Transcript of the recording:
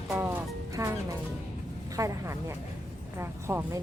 ก็ห้างใน ค่ายทหารเนี่ย ของใน